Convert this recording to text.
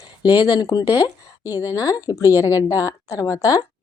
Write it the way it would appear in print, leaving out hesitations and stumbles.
లేదనుకుంటే ఏదైనా ఇప్పుడు ఎర్రగడ్డ తర్వాత.